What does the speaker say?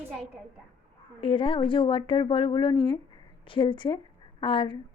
এরা ওই যে ওয়াটার বলগুলো নিয়ে খেলছে আর।